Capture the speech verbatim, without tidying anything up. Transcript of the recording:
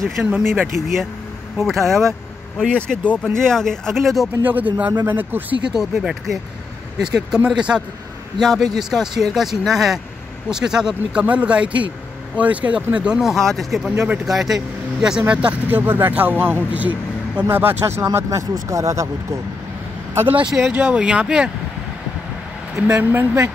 Egyptian mummy बैठी हुई है, वो बिठाया हुआ है। और ये इसके दो पंजे आ गए। अगले दो पंजों के दरमियान में मैंने कुर्सी के तौर पे बैठ के इसके कमर के साथ यहाँ पे जिसका शेर का सीना है उसके साथ अपनी कमर लगाई थी और इसके अपने दोनों हाथ इसके पंजों पे टिकाए थे, जैसे मैं तख्त के ऊपर बैठा हुआ हूँ किसी, और मैं बादशाह सलामत महसूस कर रहा था खुद को। अगला शेर जो है वो यहाँ पे है एम्बैंकमेंट में।